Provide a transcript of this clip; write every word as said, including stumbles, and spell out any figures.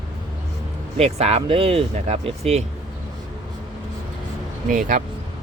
เลขสามเด้อนะครับ FC นี่ครับ